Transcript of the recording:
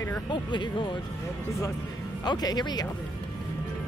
Oh my God. Okay, here we go.